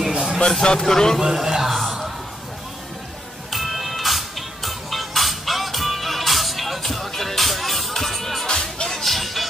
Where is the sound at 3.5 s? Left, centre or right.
Centre.